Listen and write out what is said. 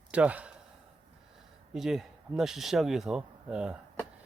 자, 이제 밤낚시 시작하기 위해서.